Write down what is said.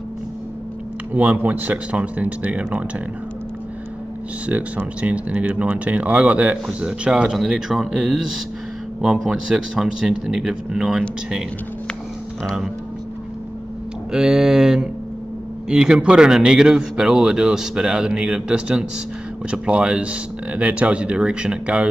1.6 times 10 to the negative 19. 6 times 10 to the negative 19. I got that because the charge on the electron is 1.6 times 10 to the negative 19. And you can put in a negative, but all it does is spit out the negative distance, which applies, that tells you the direction it goes.